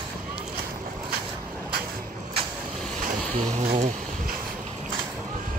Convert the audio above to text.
Thank you.